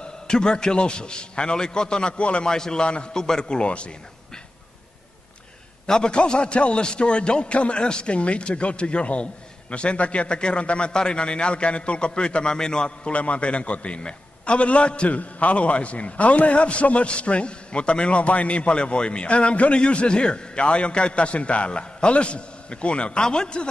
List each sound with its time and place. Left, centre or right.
0.0 s a man's voice: centre
2.4 s a man's voice: centre
5.9 s a man's voice: left
13.1 s a man's voice: left